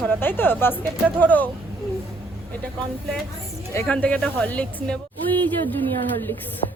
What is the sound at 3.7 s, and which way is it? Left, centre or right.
Speech, centre.